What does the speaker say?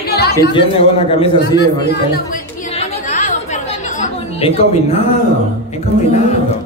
Y tiene una camisa así de Marita. Bien combinado, pero En combinado, en combinado.